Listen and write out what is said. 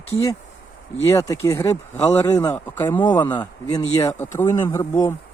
Є такий гриб галерина окаймована, він є отруйним грибом.